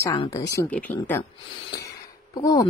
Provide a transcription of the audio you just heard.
上的性别平等。不过，我们。